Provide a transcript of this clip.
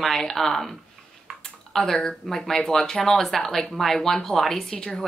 My other, like my vlog channel, is that like my one Pilates teacher who